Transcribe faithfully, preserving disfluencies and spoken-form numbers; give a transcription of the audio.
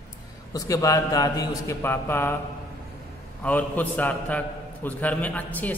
उसके बाद दादी, उसके पापा और खुद सार्थक उस घर में अच्छे।